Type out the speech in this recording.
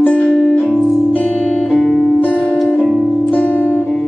(no speech)